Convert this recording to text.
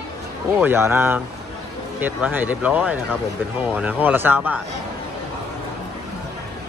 โอ้ ย่านางเฮ็ดไว้ให้เรียบร้อยนะครับผม เป็นห่อนะ ห่อละ 20 บาท